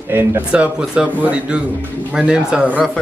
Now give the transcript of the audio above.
And What's up, what do you do? My name's Rafa.